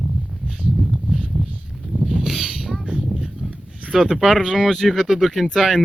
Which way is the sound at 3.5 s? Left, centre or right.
Right.